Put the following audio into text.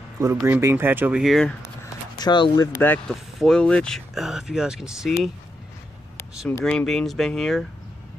Little green bean patch over here. Try to lift back the foliage, if you guys can see. Some green beans been here.